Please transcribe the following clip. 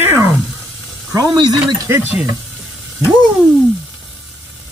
Damn! Chromie's in the kitchen. Woo!